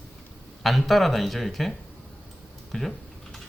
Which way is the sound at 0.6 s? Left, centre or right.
Centre.